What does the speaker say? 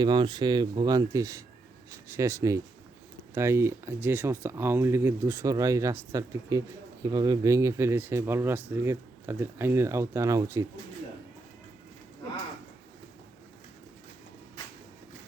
মানুষের ভোগান্তির শেষ নেই। তাই যে সমস্ত আওয়ামী লীগের দোসররা এই রাস্তাটিকে এভাবে ভেঙে ফেলেছে, ভালো রাস্তাটিকে, তাদের আইনের আওতায় আনা উচিত।